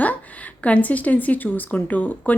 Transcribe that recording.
Consistency చూసుకుంటూ.